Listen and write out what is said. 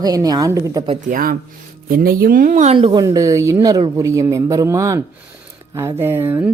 என்னை ஆண்டுகிட்ட பத்தியா, என்னையும் ஆண்டு கொண்டு இன்னருள் புரியும் எம்பெருமான். அதை.